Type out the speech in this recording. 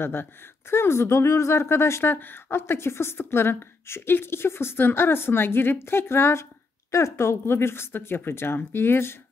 Tığımızı doluyoruz arkadaşlar. Alttaki fıstıkların şu ilk iki fıstığın arasına girip tekrar 4 dolgulu bir fıstık yapacağım. 1.